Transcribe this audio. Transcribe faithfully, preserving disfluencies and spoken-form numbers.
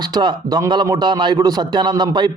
రాష్ట్ర దొంగల ముఠా నాయకుడు సత్యానందంపై.